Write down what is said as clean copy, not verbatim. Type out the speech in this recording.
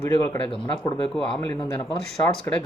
ವೀಡಿಯೋಗಳ ಕಡೆ ಗಮನ ಕೊಡಬೇಕು. ಆಮೇಲೆ ಇನ್ನೊಂದು ಏನಪ್ಪ ಅಂದ್ರೆ ಶಾರ್ಟ್ಸ್ ಕಡೆ.